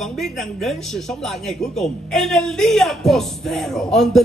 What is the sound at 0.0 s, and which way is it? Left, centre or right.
Speech, centre.